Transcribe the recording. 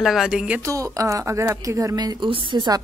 लगा देंगे। तो अगर आपके घर में उस हिसाब